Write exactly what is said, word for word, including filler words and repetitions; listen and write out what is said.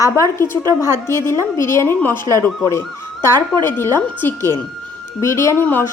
আবার কিছুটা ভাত দিয়ে দিলাম বিরিয়ানির মশলার উপরে, তারপরে দিলাম চিকেন। বিরিয়ানি।